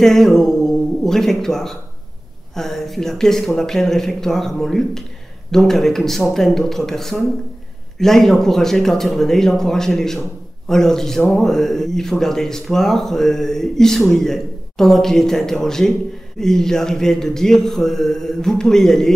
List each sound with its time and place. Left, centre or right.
0.0 s speech: centre